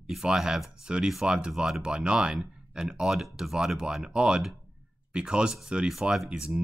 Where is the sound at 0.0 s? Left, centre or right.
Centre.